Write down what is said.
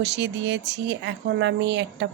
বসিয়ে দিয়েছি। এখন আমি একটা